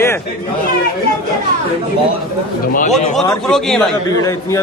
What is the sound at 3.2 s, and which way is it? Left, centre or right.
A man's voice, centre.